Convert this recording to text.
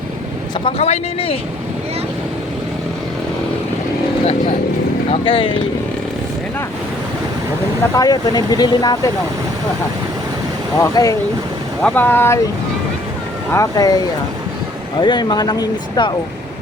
Sa pangkaway, Nini. Okay. Ayun na. Bumili na tayo. Ito na yung binili natin, oh. Okay. Bye-bye. Okay. Ayun, yung mga nangingisda, oh.